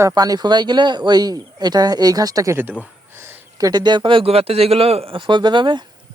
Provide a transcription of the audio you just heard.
পানি ফুরাই গেলে এই ঘাসটা কেটে দেবো। কেটে দেওয়ার পরে গোড়াতে যেগুলো ফল বেরোবে।